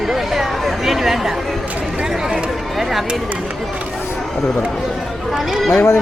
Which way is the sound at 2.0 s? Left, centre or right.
Centre.